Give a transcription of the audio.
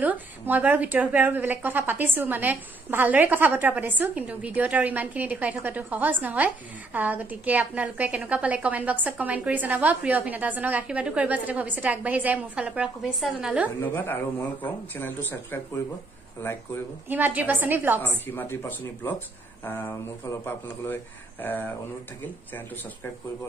মই বাৰু ভিতৰৰ পৰা আৰু বেলেগ কথা পাতিছো, মানে ভালদৰে কথা বতৰা পাতিছো, কিন্তু ভিডিঅ'ত আৰু ইমানখিনি দেখুৱাই থকাটো সহজ নহয়। গতিকে আপোনালোকে কেনেকুৱা পালে কমেণ্ট বক্সত কমেণ্ট কৰি জনাব। প্ৰিয় অভিনেতাজনক আশীৰ্বাদো কৰিব যাতে ভৱিষ্যতে আগবাঢ়ি যায়। মোৰ ফালৰ পৰা শুভেচ্ছা জনালো। ধন্যবাদ। আৰু ময়ো কওঁ, চেনেলটো ছাবস্ক্ৰাইব কৰিব, লাইক কৰিব। হিমাদ্ৰী পাচনি ব্লগছ। হিমাদ্ৰী পাচনি ব্লগছ। মোৰ ফালৰ পৰা আপোনালোকলৈ অনুৰোধ থাকিল, চেনেলটো ছাবস্ক্ৰাইব কৰিব।